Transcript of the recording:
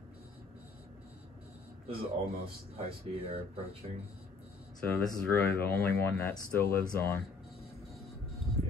This is almost high speed or approaching. So this is really the only one that still lives on.